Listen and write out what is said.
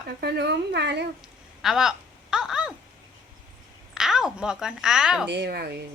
เอาขนมมาเร็ว เอาว่าเอาเอาเอาบอกก่อนเอา เด้ว่าอยู่